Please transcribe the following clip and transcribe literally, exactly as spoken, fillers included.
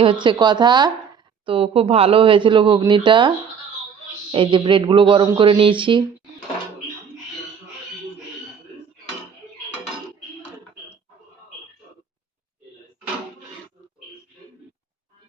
হচ্ছে কথা। তো খুব ভালো হয়েছিল ঘুগনিটা। এই যে ব্রেডগুলো গরম করে নিয়েছি।